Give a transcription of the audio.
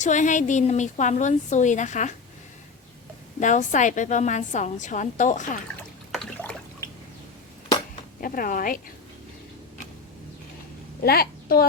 ช่วยให้ดินมีความร่วนซุยนะคะ เราใส่ไปประมาณ 2 ช้อนโต๊ะค่ะ เรียบร้อย และตัว